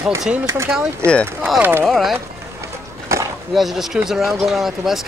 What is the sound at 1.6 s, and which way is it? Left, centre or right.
Speech, right.